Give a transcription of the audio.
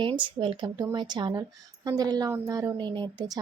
Friends, welcome to my channel. అందరు ఎలా ఉన్నారు? నేనైతే